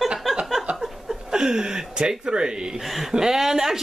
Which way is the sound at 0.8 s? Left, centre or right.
Centre.